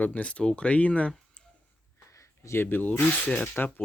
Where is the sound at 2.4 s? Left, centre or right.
Left.